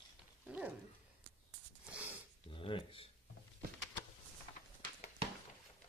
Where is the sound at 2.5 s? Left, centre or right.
Left.